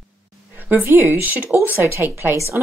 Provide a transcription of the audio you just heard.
Reviews should also take place on